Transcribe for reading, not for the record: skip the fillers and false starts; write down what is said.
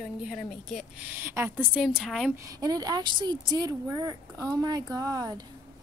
Showing you how to make it at the same time, and it actually did work. Oh my god.